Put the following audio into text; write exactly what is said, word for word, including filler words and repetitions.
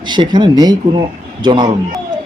সেখানে নেই কোনো জনারণ্য।